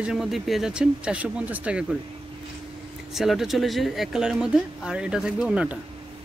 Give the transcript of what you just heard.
মধ্যে পেয়ে যাচ্ছেন 450 টাকা করে। স্যালোয়ারটা চলে এসেছে এক কালারের মধ্যে, আর এটা থাকবে ওনাটা।